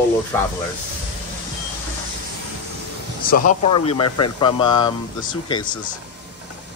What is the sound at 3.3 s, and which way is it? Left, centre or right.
Speech, left.